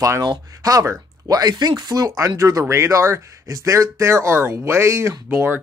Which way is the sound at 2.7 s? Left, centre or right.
Right.